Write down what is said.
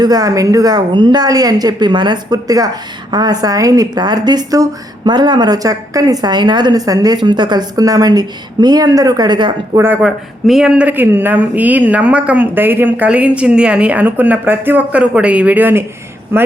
మెండుగా మెండుగా ఉండాలి అని చెప్పి మనస్ఫూర్తిగా ఆ సాయిని ప్రార్థిస్తూ మరలా మరో చక్కని సాయినాథుని సందేశంతో కలుసుకుందామండి. మీ అందరూ కూడా మీ అందరికీ ఈ నమ్మకం ధైర్యం కలిగించింది అని అనుకున్న ప్రతి ఒక్కరూ కూడా ఈ వీడియోని.